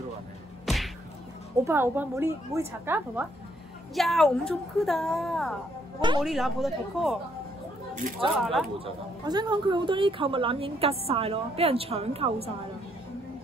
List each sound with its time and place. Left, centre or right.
1.6 s a woman's voice: centre
5.9 s a woman's voice: centre
6.2 s a woman's voice: centre
7.9 s speech: right
8.4 s a woman's voice: centre
8.7 s speech: centre